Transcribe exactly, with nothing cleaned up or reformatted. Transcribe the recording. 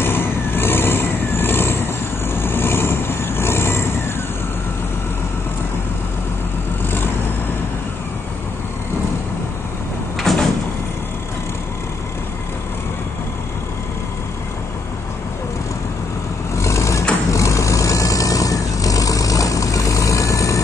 (no speech)